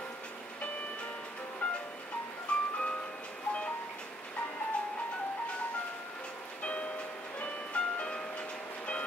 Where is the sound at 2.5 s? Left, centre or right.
Left.